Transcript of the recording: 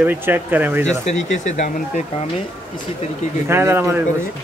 भाई चेक करें भाई जिस तरीके से दामन पे काम है इसी तरीके के दिखाएं जरा हमारे।